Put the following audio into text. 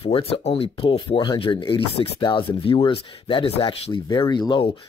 For it to only pull 486,000 viewers, that is actually very low.